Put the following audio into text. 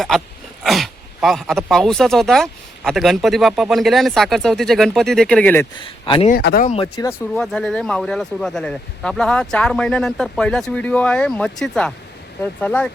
आता पाऊसच होता, आता गणपती बाप्पा पण गेले आणि साखर चौथीचे गणपती देखील गेलेत आणि आता मच्छीला सुरुवात झालेली आहे, मावऱ्याला सुरुवात झालेली आहे. तर आपला हा 4 महिन्यानंतर पहिलाच व्हिडिओ आहे मच्छीचा. तर चला.